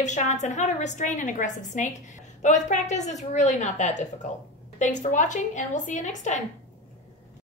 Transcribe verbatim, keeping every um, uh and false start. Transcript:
Shots and how to restrain an aggressive snake, but with practice it's really not that difficult. Thanks for watching, and we'll see you next time.